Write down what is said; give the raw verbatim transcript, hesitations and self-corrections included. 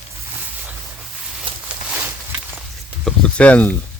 Тобто це.